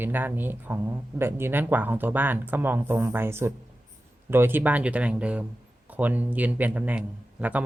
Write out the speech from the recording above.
ยืนด้านนี้ของยืนด้านขวาของตัวบ้านก็มองตรงไปสุด โดยที่บ้านอยู่ตำแหน่งเดิม คนยืนเปลี่ยนตำแหน่งแล้วก็